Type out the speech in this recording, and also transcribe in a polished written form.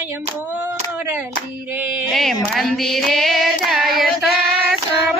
મોરલી રે. એ મંદિરે જાય તો.